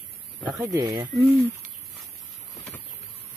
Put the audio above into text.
Rakhai de.